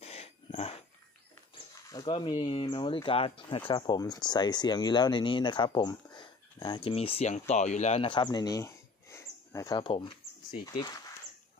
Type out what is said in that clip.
นะ แล้วก็มี Memory Card นะครับผมใส่เสียงอยู่แล้วในนี้นะครับผม นะจะมีเสียงต่ออยู่แล้วนะครับในนี้ นะครับผม4 กิก